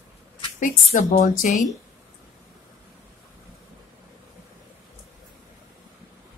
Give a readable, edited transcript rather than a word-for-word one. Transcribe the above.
Fix the ball chain.